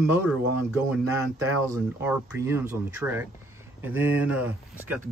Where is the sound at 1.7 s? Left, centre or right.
Centre.